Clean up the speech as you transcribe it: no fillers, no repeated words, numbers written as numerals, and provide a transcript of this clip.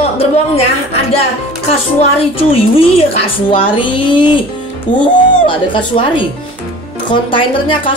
Gerbongnya ada kasuari cuy. Wih, kasuari. Ada kasuari. Kontainernya.